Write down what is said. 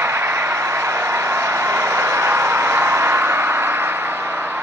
(no speech)